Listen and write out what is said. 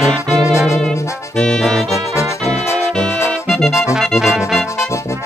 (no speech)